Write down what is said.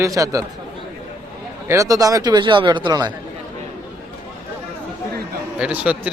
চার দাঁত। এটা তো দাম একটু বেশি হবে ওটার তুলনায়। এটা 36।